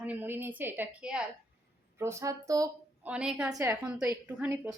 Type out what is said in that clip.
মুড়ি নিয়েছি, এটা খেয়ে। আর প্রসাদ তো অনেক আছে, এখন তো একটুখানি।